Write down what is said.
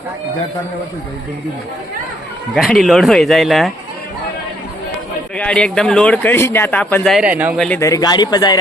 गाडी लोड होई जायला. गाडी एकदम लोड करी ना. आता आपण जाय राय ना गल्ली धरी गाडी पण जाय.